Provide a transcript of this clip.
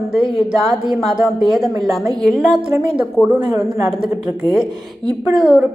வந்து ஜாதி மதம் பேதம் இல்லாமல் எல்லாத்துலேயுமே இந்த கொடுமைகள் வந்து நடந்துக்கிட்டு இருக்குது. இப்படி ஒரு.